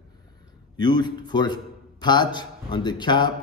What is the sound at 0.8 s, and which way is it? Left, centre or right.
A man's voice, centre.